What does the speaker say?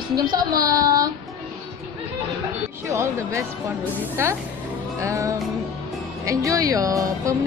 Senyum sama. Wish you all the best, Puan Rozita. Enjoy your permanent.